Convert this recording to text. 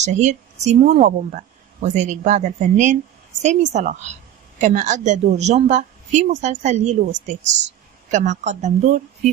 الشهير تيمون وبومبا، وذلك بعد الفنان سامي صلاح. كما أدى دور جومبا في مسلسل ليلو وستيتش، كما قدم دور في.